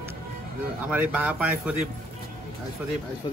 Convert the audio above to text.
আমার এই বাঁ পায়ে সজীব সজীব।